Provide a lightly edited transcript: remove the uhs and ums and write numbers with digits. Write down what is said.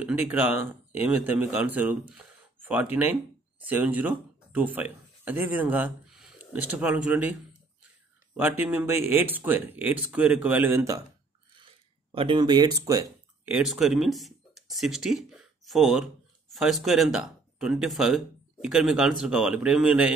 అంటే ఇక్కడ ఏమైతే మీకు ఆన్సర్ 497025. అదేవిధంగా నెక్స్ట్ ప్రాబ్లం చూడండి. What you mean by 8 square? 8 square యొక్క వాల్యూ ఎంత? What you mean by 8 square? 8 square means 64. 5 square ఎంత? 25. ఇక్కడ మీకు ఆన్సర్ కావాలి. ఇప్పుడు ఏమి?